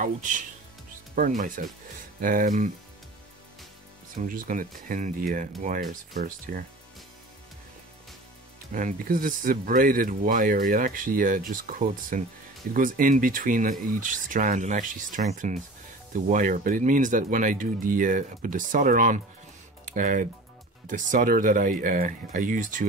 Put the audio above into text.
Ouch! Just burned myself. So I'm just going to thin the wires first here. And because this is a braided wire, it actually just coats and it goes in between each strand and actually strengthens the wire. But it means that when I do the I put the solder on, the solder that I use to